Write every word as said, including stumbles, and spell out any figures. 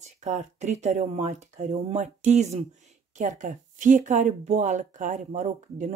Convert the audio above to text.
Ca artrita reumatică, reumatism, chiar ca fiecare boală care, mă rog, din